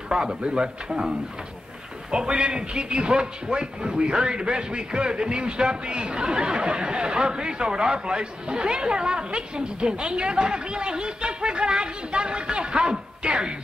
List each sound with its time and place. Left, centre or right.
0.1 s a man's voice: centre
2.0 s a man's voice: right